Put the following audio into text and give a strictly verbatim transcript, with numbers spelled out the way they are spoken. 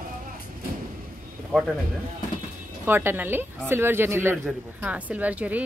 Cotton ಇದೆ. Cotton ಅಲ್ಲಿ silver ಜರಿ. Silver ಜರಿ. ಹಾಂ, ಸಿಲ್ವರ್ ಜರಿ.